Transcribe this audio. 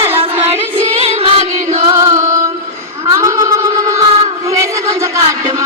படிச்சு மகிழ்ந்தோம். அம்மம்மா பேச கொஞ்சம் காட்டுமா.